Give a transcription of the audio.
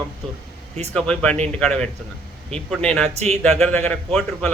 పంపుతారు, తీసుకుపోయి బండి ఇంటికాడ పెడుతున్నా. ఇప్పుడు నేను వచ్చి దగ్గర దగ్గర ₹1 కోటి.